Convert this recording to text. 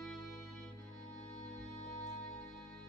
(no speech)